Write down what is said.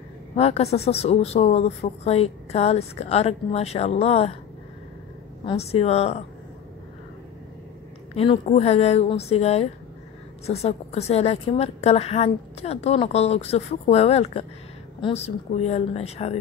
Waa kaasa saas ugu soo wada fuqay, kaaliska arag, maasha Allah. Unsiga inuu kuu hagaago unsigaaga saasaa ku kasee, laakiin mar kale xaanja haduu noqdo oo kusoo fuq waaweelka unsi makuu yaalo meesha, xabiib.